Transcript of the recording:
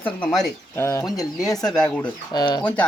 தகுந்த மாதிரி கொஞ்சம் லேசாக வேக விடு. கொஞ்சம்.